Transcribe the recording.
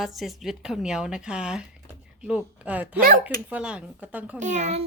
Sausage with ข้าวเหนียวนะคะ ลูกไทยครึ่งฝรั่งก็ต้องข้าวเหนียว And